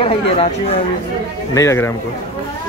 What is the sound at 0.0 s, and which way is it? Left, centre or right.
Speech, left.